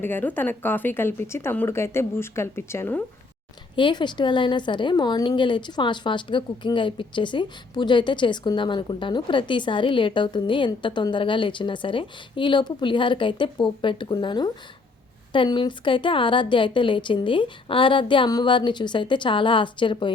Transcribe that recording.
అడిగారు. తనకు కాఫీ కల్పించి తమ్ముడికైతే బూస్ట్ కల్పించాను. ఏ ఫెస్టివల్ అయినా సరే మార్నింగే లేచి ఫాస్ట్గా కుకింగ్ అయిపించేసి పూజ అయితే చేసుకుందాం అనుకుంటాను. ప్రతిసారి లేట్ అవుతుంది ఎంత తొందరగా లేచినా సరే. ఈలోపు పులిహోరకైతే పోపు పెట్టుకున్నాను. 10 మినిట్స్కి అయితే ఆరాధ్య అయితే లేచింది. ఆరాధ్య అమ్మవారిని చూసి అయితే చాలా ఆశ్చర్యపోయింది.